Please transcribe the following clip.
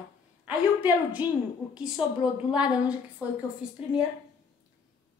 Aí o peludinho, o que sobrou do laranja, que foi o que eu fiz primeiro,